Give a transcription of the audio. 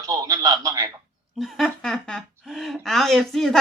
โชว์เงินล้านมาให้ดอก เอา เอฟซี